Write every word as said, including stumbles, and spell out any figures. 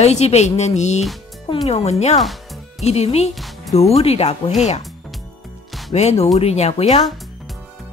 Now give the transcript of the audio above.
저희 집에 있는 이 홍룡은요, 이름이 노을이라고 해요. 왜 노을이냐고요?